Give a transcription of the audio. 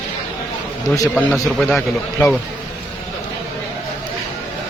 250 रुपये 10 kilo flower.